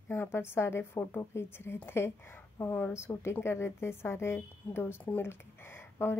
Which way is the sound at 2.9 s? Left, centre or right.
Left.